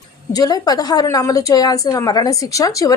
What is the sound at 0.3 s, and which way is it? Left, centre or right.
A woman's voice, centre.